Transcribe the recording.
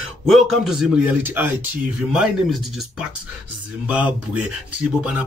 Welcome to Zim Reality ITV. My name is DJ Sparks Zimbabwe. Tiripo pana.